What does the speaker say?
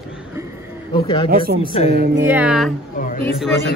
Okay, I guess That's what I'm saying, man. Yeah. All right. He's pretty.